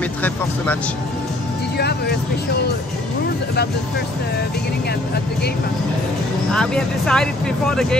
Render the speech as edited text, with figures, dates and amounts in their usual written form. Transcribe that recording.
Très fort ce match. Did you have a special rules about the first beginning at the game? We have decided before the game.